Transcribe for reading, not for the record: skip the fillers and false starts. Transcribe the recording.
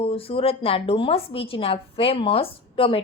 સુરતના Dumas બીચના famous tomato.